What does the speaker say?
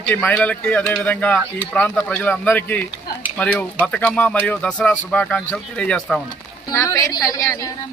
మహిళలకి, అదేవిధంగా ఈ ప్రాంత ప్రజలందరికీ మరియు బతుకమ్మ మరియు దసరా శుభాకాంక్షలు తెలియజేస్తా ఉన్నాం. నా పేరు కళ్యాణి.